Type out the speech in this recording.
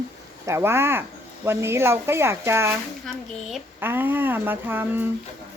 แต่ว่าวันนี้เราก็อยากจะ ทำเก็บ มาทำ